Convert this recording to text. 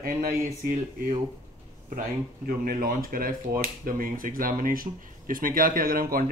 NIACL AO Prime जो हमने launch करा है for the mains examination, जिसमें क्या क्या अगर हम कंटेंट।